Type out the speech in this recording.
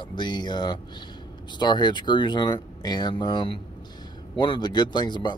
The Starhead screws in it, and one of the good things about